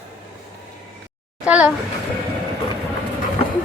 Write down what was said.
চলো।